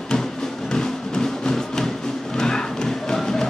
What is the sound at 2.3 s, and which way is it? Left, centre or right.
Clip-clop, centre.